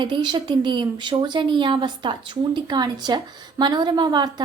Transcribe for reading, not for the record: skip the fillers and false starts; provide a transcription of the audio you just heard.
പ്രദേശത്തിന്റെയും ശോചനീയാവസ്ഥ ചൂണ്ടിക്കാണിച്ച് മനോരമ വാർത്ത.